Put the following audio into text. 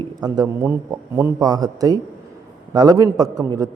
அந்த முன்பாகத்தை நலவின் பக்கம் இழுத்து.